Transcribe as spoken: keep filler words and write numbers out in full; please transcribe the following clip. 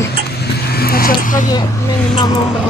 Znači, od kad je meni mama umrla,